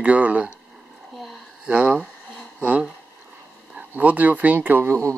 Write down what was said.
Girl. Yeah. Yeah. What do you think of